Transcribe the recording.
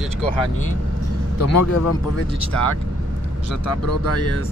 Kochani, to mogę wam powiedzieć tak, że ta broda jest.